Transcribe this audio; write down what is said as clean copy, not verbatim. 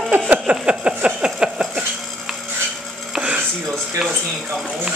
You see those Skittles, he ain't come home.